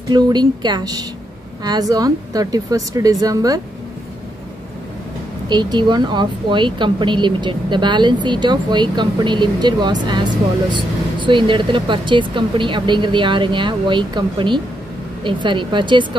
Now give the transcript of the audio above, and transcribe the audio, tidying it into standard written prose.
Excluding cash as on 31st December 81 of Y Company Limited. The balance sheet of Y Company Limited was as follows. So இந்த இடத்துல purchase company அப்படிங்கிறது யாருங்க? Y company, sorry, purchase.